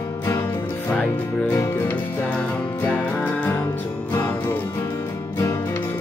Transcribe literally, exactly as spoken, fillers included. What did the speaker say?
And fight the break of dawn, come tomorrow.